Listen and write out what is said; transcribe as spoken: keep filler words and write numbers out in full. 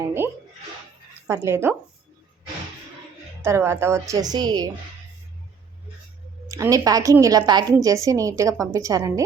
అండి, పర్లేదు. తర్వాత వచ్చేసి అన్ని ప్యాకింగ్ ఇలా ప్యాకింగ్ చేసి నీట్గా పంపించారండి.